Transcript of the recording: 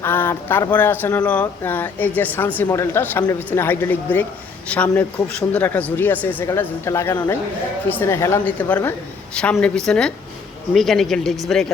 আর তারপরে আসেন হলো এই যে সানসি মডেলটা, সামনে পিছনে হাইড্রোলিক ব্রেক, সামনে খুব সুন্দর একটা ঝুড়ি আছে, এই সাইকেলটা ঝুড়িটা লাগানো নেই, পিছনে হেলান দিতে পারবে, সামনে পিছনে mechanical disc brake.